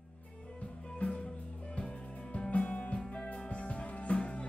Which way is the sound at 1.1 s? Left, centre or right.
Left.